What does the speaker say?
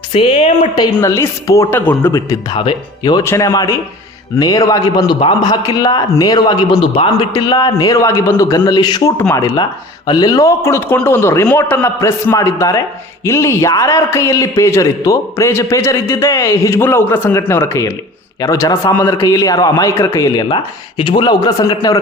Same ಟೈಮ್ನಲ್ಲಿ ಸ್ಫೋಟಗೊಂಡು ಬಿಟ್ಟಿದ್ದಾವೆ. ಯೋಚನೆ ಮಾಡಿ, ನೇರವಾಗಿ ಬಂದು ಬಾಂಬ್ ಹಾಕಿಲ್ಲ, ನೇರವಾಗಿ ಬಂದು ಬಾಂಬ್ ಬಿಟ್ಟಿಲ್ಲ, ನೇರವಾಗಿ ಬಂದು ಗನ್ನಲ್ಲಿ ಶೂಟ್ ಮಾಡಿಲ್ಲ. ಅಲ್ಲೆಲ್ಲೋ ಕುಳಿತುಕೊಂಡು ಒಂದು ರಿಮೋಟನ್ನು ಪ್ರೆಸ್ ಮಾಡಿದ್ದಾರೆ. ಇಲ್ಲಿ ಯಾರ್ಯಾರ ಕೈಯಲ್ಲಿ ಪೇಜರ್ ಇತ್ತು? ಪೇಜರ್ ಇದ್ದಿದ್ದೇ ಹಿಜ್ಬುಲ್ಲಾ ಉಗ್ರ ಸಂಘಟನೆಯವರ ಕೈಯಲ್ಲಿ, ಯಾರೋ ಜನಸಾಮಾನ್ಯರ ಕೈಯಲ್ಲಿ, ಯಾರೋ ಅಮಾಯಕರ ಕೈಯಲ್ಲಿ ಅಲ್ಲ, ಹಿಜ್ಬುಲ್ಲಾ ಉಗ್ರ ಸಂಘಟನೆಯವರ.